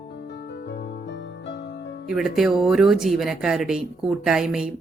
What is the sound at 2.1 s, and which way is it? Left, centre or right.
Speech, centre.